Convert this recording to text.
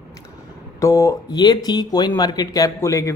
तो ये थी coin market cap को लेके।